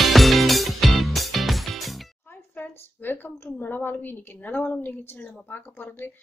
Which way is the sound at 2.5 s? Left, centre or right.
Left.